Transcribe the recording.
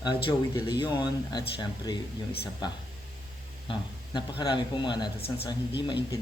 Joey De Leon at syempre yung isa pa. Napakarami pong mga netizens ang hindi maintindihan.